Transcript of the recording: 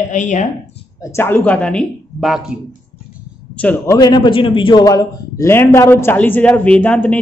અહીંયા ચાલુ ખાતાની બાકીઓ. ચલો, હવે એના પછીનો બીજો હવાલો, લેણદારો 40,000 વેદાંતને.